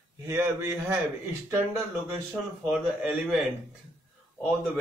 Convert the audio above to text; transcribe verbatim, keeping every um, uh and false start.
Here we have standard location for the element of the.